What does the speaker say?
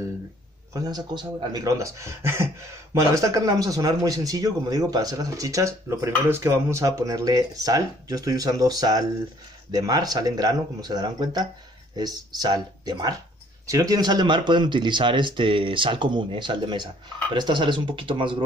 ¿Cómo se llama esa cosa, güey? Al microondas. Bueno, esta carne la vamos a sazonar muy sencillo, como digo, para hacer las salchichas. Lo primero es que vamos a ponerle sal. Yo estoy usando sal de mar, sal en grano, como se darán cuenta. Es sal de mar. Si no tienen sal de mar, pueden utilizar sal común, sal de mesa. Pero esta sal es un poquito más gruesa.